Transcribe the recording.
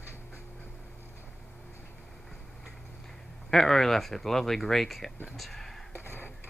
Right where we left it, the lovely gray cabinet.